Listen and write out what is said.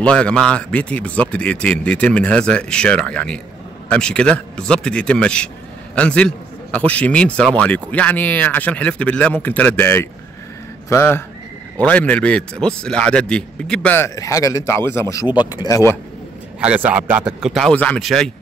والله يا جماعة بيتي بالظبط دقيقتين، دقيقتين من هذا الشارع، يعني امشي كده بالظبط دقيقتين مشي، انزل أخش يمين سلام عليكم، يعني عشان حلفت بالله ممكن 3 دقايق. ف قريب من البيت. بص القعدات دي بتجيب بقى الحاجة اللي انت عاوزها، مشروبك، القهوة، حاجة ساعة بتاعتك. كنت عاوز اعمل شاي.